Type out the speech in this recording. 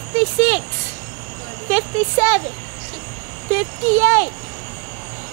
56, 57, 58.